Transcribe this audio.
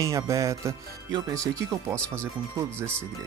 Aberta. E eu pensei, o que que eu posso fazer com todos esses ingredientes?